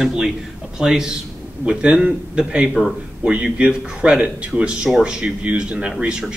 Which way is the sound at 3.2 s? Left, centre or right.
Centre.